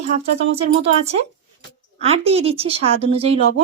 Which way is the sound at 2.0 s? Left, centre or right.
Centre.